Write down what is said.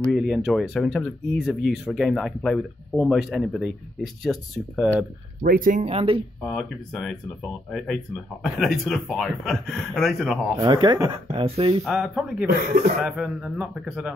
Really enjoy it. So in terms of ease of use for a game that I can play with almost anybody, it's just superb. Rating, Andy? I'll give this an 8 and a 5, 8 and a half, an 8 and a 5, an 8.5. Okay, Steve? I'd probably give it a 7, and not because I don't